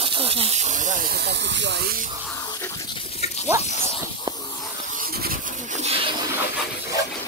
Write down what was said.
Mira, ese está sucio ahí. What?